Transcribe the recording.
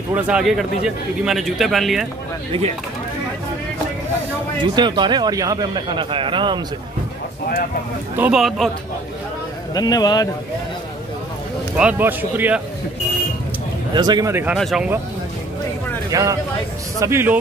थोड़ा सा आगे कर दीजिए क्योंकि मैंने जूते पहन लिए हैं। देखिए जूते उतारे और यहाँ पे हमने खाना खाया आराम से। तो बहुत बहुत धन्यवाद, बहुत बहुत शुक्रिया। जैसा कि मैं दिखाना चाहूँगा, यहाँ सभी लोग।